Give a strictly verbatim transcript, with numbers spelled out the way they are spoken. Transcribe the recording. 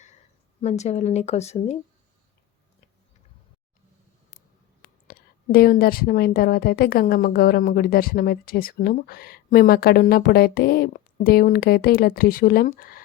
మంచిగా వెళ్ళనీకి వస్తుంది. దేవుని దర్శనం అయిన తర్వాత అయితే గంగమ్మ గౌరమ్మ గుడి దర్శనం అయితే చేసుకున్నాము. మేము అక్కడ ఉన్నప్పుడు అయితే దేవునికి అయితే ఇలా త్రిశూలం.